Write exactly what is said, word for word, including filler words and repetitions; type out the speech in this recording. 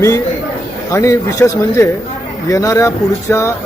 मी आणि विशेष म्हणजे येणाऱ्या पुढच्या.